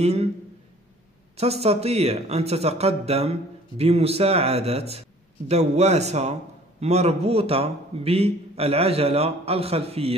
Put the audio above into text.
تستطيع أن تتقدم بمساعدة دواسة مربوطة بالعجلة الخلفية.